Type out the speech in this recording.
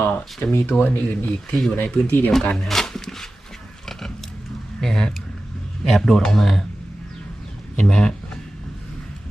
จะมีตัวอื่นๆอีกที่อยู่ในพื้นที่เดียวกันนะครับ เนี่ยฮะ แอบโดดออกมา เห็นไหมฮะ